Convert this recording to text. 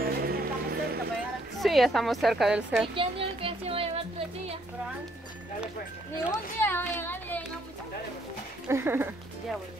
Sí, estamos cerca del cerro. ¿Y quién dijo que se iba a llevar 3 días? Ni un día va a llegar y ya llegamos. Ya voy.